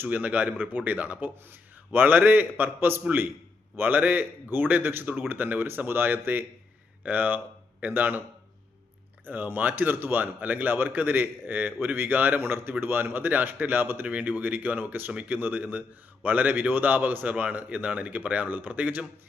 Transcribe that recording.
എന്ന കാര്യം റിപ്പോർട്ട് ചെയ്തതാണ്. അപ്പോൾ വളരെ പർപ്പസ്ഫുള്ളി, വളരെ ഗൂഢോദ്ദേശത്തോടു കൂടി തന്നെ ഒരു സമുദായത്തെ എന്താണ് മാറ്റി നിർത്തുവാനും അല്ലെങ്കിൽ അവർക്കെതിരെ ഒരു വികാരം ഉണർത്തിവിടുവാനും അത് രാഷ്ട്രീയ ലാഭത്തിന് വേണ്ടി ഉപകരിക്കുവാനും ഒക്കെ ശ്രമിക്കുന്നത് എന്ന് വളരെ വിരോധാഭാസമാണ് എന്നാണ് എനിക്ക് പറയാനുള്ളത്. പ്രത്യേകിച്ചും.